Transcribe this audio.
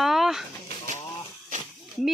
Mi.